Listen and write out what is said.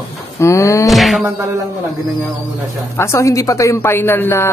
Samantala lang muna, ginanyan ko muna siya. Ah, so hindi pa tayo yung final na.